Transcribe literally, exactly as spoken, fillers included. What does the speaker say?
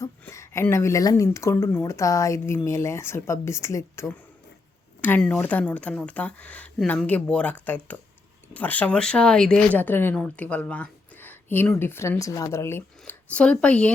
And ನಾವಿಲ್ಲೆಲ್ಲ ನಿಂತ್ಕೊಂಡು ನೋಡ್ತಾ ಇದ್ವಿ ಮೇಲೆ, ಸ್ವಲ್ಪ ಬಿಸಿಲಿತ್ತು. ಆ್ಯಂಡ್ ನೋಡ್ತಾ ನೋಡ್ತಾ ನೋಡ್ತಾ ನಮಗೆ ಬೋರ್ ಆಗ್ತಾಯಿತ್ತು. ವರ್ಷ ವರ್ಷ ಇದೇ ಜಾತ್ರೆನೇ ನೋಡ್ತೀವಲ್ವ, ಏನೂ ಡಿಫ್ರೆನ್ಸ್ ಇಲ್ಲ ಅದರಲ್ಲಿ. ಸ್ವಲ್ಪ.